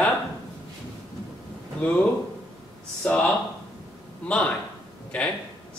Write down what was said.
Blue, sa, mai. Okay?